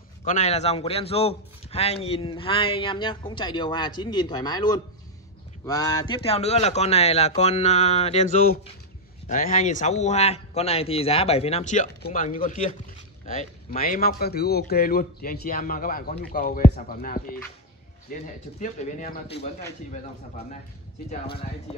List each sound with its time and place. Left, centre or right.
0.2 s a man's voice: left
21.1 s speech: left